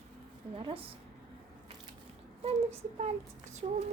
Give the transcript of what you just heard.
Зараз. У мене всі пальці в цьому.